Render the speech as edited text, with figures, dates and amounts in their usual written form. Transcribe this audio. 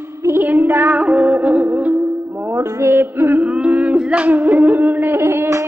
Thiên đạo một dịp dâng lên.